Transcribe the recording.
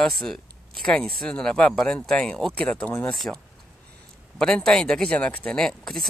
す機会にするならば、バレンタイン OK だと思いますよ。バレンタインだけじゃなくてね、クリス